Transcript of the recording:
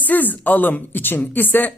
Siz alım için ise